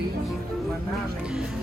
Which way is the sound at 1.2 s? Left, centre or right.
Centre.